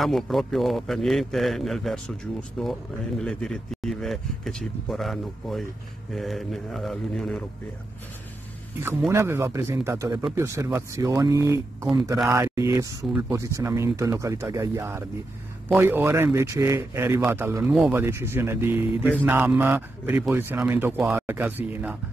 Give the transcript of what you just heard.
Siamo proprio per niente nel verso giusto, nelle direttive che ci imporranno poi all'Unione Europea. Il Comune aveva presentato le proprie osservazioni contrarie sul posizionamento in località Gagliardi. Poi ora invece è arrivata la nuova decisione di SNAM per il posizionamento qua a Casina.